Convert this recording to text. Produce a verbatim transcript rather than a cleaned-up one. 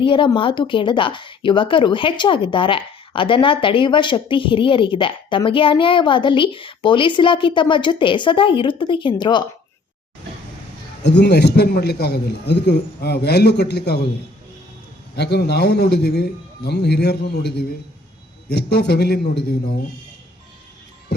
ಹಿರಿಯರ ಮಾತು ಕೇಳದ ಯುವಕರು ಹೆಚ್ಚಾಗಿದ್ದಾರೆ. ಅದನ್ನ ತಡೆಯುವ ಶಕ್ತಿ ಹಿರಿಯರಿಗಿದೆ. ತಮಗೆ ಅನ್ಯಾಯವಾದಲ್ಲಿ ಪೊಲೀಸ್ ಇಲಾಖೆ ತಮ್ಮ ಜೊತೆ ಸದಾ ಇರುತ್ತದೆ ಎಂದರು. ಅದನ್ನು ಎಕ್ಸ್ಪ್ಲೇನ್ ಮಾಡ್ಲಿಕ್ಕೆ ಆಗೋದಿಲ್ಲ, ಅದಕ್ಕೆ ವ್ಯಾಲ್ಯೂ ಕಟ್ಟಲಿಕ್ಕೆ ಆಗೋದಿಲ್ಲ. ಯಾಕಂದ್ರೆ ನಾವು ನೋಡಿದ್ದೀವಿ, ನಮ್ಮ ಹಿರಿಯರನ್ನು ನೋಡಿದ್ದೀವಿ, ಎಷ್ಟೋ ಫ್ಯಾಮಿಲಿನ ನೋಡಿದ್ದೀವಿ ನಾವು.